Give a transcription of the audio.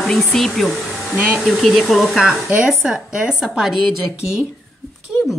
A princípio, né, eu queria colocar essa parede aqui, que